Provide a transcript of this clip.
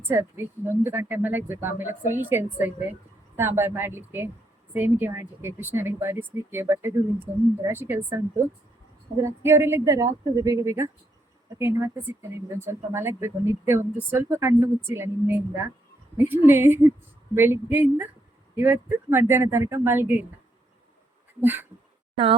ಆದ್ವಿ. ಇನ್ನೊಂದು ಗಂಟೆ ಮಲಗಬೇಕು. ಆಮೇಲೆ ಫುಲ್ ಕೆಲಸ ಇದೆ. ಸಾಂಬಾರು ಮಾಡಲಿಕ್ಕೆ, ಸೇಮಿಗೆ ಮಾಡಲಿಕ್ಕೆ, ಕೃಷ್ಣನಿಗೆ ಬರಿಸ್ಲಿಕ್ಕೆ, ಬಟ್ಟೆ ತೊಳಿಲಿಕ್ಕೆ ಒಂದು ರಾಶಿ ಕೆಲಸ ಉಂಟು. ಅದ್ರ ಅಕ್ಕಿಯವರೆಲ್ಲ ಇದ್ದಾರೆ, ಆಗ್ತದೆ ಬೇಗ ಬೇಗ. ಓಕೆ, ಇನ್ನು ಮತ್ತೆ ಸಿಗ್ತೇನೆ ನಿಮ್ಗೆ. ಒಂದು ಸ್ವಲ್ಪ ಮಲಗಬೇಕು. ನಿದ್ದೆ ಒಂದು ಸ್ವಲ್ಪ ಕಣ್ಣು ಮುಚ್ಚಿಲ್ಲ ನಿನ್ನೆಯಿಂದ. ನಿನ್ನೆ ಬೆಳಿಗ್ಗೆಯಿಂದ ಇವತ್ತು ಮಧ್ಯಾಹ್ನ ತನಕ ಮಲ್ಗೆ ಇಲ್ಲ. ನಾವು.